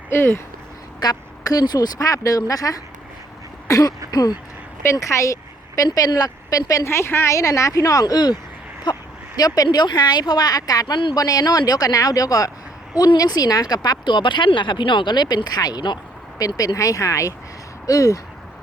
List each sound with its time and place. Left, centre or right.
0.1 s a woman's voice: left
1.0 s speech: left
2.0 s speech: left
3.7 s speech: left
4.1 s speech: left
4.8 s a woman's voice: left
6.8 s a woman's voice: left
7.3 s speech: left
16.4 s speech: left